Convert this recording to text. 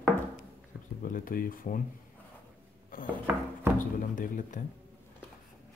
सबसे पहले तो ये फ़ोन से पहले हम देख लेते हैं।